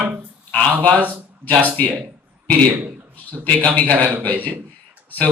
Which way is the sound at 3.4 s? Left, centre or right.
Left.